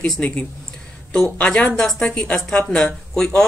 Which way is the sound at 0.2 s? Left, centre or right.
Left.